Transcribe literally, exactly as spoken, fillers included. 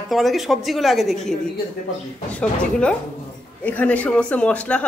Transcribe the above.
তোমাদেরকে সবজিগুলো আগে দেখিয়ে দিই। সবজিগুলো এখানে সমস্ত মশলা।